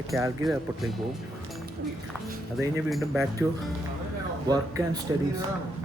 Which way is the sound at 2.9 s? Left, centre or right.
Centre.